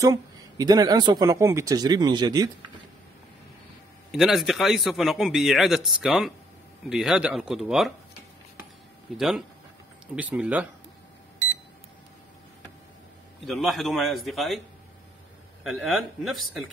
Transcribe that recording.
إذا الآن سوف نقوم بالتجريب من جديد. إذا أصدقائي سوف نقوم بإعادة scan لهذا ال code-barres. إذا بسم الله. إذا لاحظوا معي أصدقائي الآن نفس.